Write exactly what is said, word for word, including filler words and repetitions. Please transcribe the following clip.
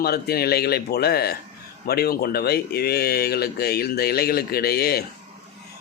மரத்தின் இலைகளைப் போல வடிவம் கொண்டவை. இவைகளுக்கு இந்த இலைகளுக்கு இடையே.